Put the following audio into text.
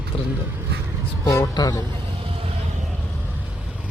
സ്പോട്ടാണ്.